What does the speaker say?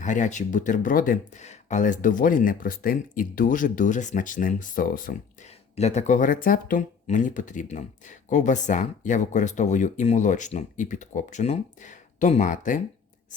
Гарячі бутерброди, але з доволі непростим і дуже-дуже смачним соусом. Для такого рецепту мені потрібно ковбаса, я використовую і молочну, і підкопчену, томати,